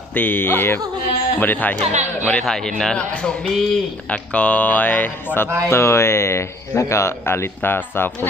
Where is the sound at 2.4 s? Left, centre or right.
Centre.